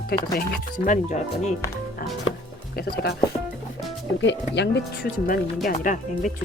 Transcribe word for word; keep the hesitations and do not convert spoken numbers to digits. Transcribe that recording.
붙어있어서 양배추즙만 인 줄 알았더니, 아, 그래서 제가 요게 양배추즙만 있는 게 아니라 양배추.